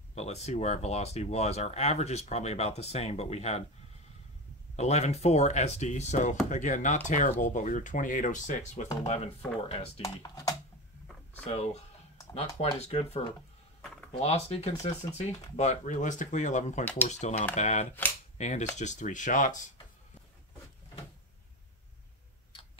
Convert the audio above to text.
But let's see where our velocity was. Our average is probably about the same, but we had 11.4 SD. So again, not terrible, but we were 2806 with 11.4 SD. So not quite as good for velocity consistency, but realistically 11.4 is still not bad. And it's just 3 shots.